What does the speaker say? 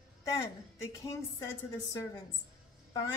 Then the king said to the servants, "Bind